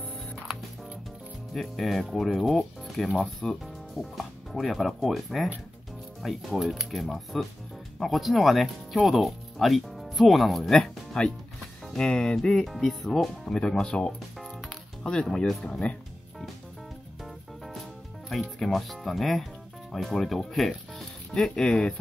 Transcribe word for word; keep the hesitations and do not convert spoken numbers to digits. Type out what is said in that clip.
で、えー、これをつけます。こうか。これやからこうですね。はい、これつけます。まあ、こっちの方がね、強度ありそうなのでね。はい。えー、で、ビスを止めておきましょう。外れても嫌ですからね。はい、つけましたね。はい、これで OK。で、えー、